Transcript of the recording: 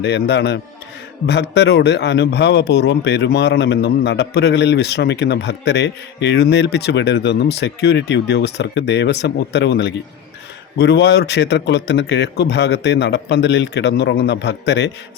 എന്താണ്? ഭക്തരോട് അനുഭാവപൂർവ്വം പെരുമാറണമെന്നും നടപ്പുരകളിൽ വിശ്രമിക്കുന്ന ഭക്തരെ എഴുന്നേൽപ്പിച്ചു വിടരുതെന്നും സെക്യൂരിറ്റി ഉദ്യോഗസ്ഥർക്ക് ദേവസ്വം ഉത്തരവ് നൽകി. ഗുരുവായൂർ ക്ഷേത്രക്കുളത്തിന് കിഴക്കുഭാഗത്തെ നടപ്പന്തലിൽ കിടന്നുറങ്ങുന്ന ഭക്തരെ